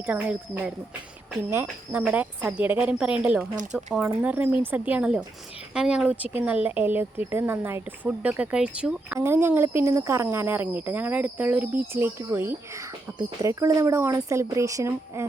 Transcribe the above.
എടുത്തിട്ടുണ്ടായിരുന്നു. പിന്നെ നമ്മുടെ സദ്യയുടെ കാര്യം പറയണ്ടല്ലോ, നമുക്ക് ഓണം എന്ന് പറഞ്ഞാൽ മെയിൻ സദ്യയാണല്ലോ. അങ്ങനെ ഞങ്ങൾ ഉച്ചയ്ക്ക് നല്ല ഇലയൊക്കെ ഇട്ട് നന്നായിട്ട് ഫുഡൊക്കെ കഴിച്ചു. അങ്ങനെ ഞങ്ങൾ പിന്നെ ഒന്ന് കറങ്ങാൻ ഇറങ്ങിയിട്ട് ഞങ്ങളുടെ അടുത്തുള്ളൊരു ബീച്ചിലേക്ക് പോയി. അപ്പോൾ ഇത്രയൊക്കെയുള്ളൂ നമ്മുടെ ഓണം സെലിബ്രേഷനും.